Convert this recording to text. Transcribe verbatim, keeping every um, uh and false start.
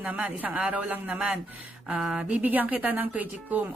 Naman, isang araw lang naman. Ah, bibigyan kita ng 퇴직금.